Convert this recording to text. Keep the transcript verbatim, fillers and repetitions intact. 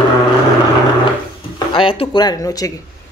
Aya, tukwuru anị n'oche gị.